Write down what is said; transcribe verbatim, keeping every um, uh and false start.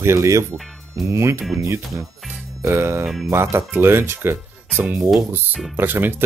Relevo muito bonito, né? Uh, Mata Atlântica, são morros praticamente.